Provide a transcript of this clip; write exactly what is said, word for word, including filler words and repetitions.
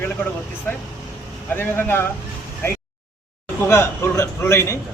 వీళ్ళు కూడా వర్తిస్తాయి. అదేవిధంగా ఎక్కువగా ట్రోల్ ట్రోల్ అయినాయి.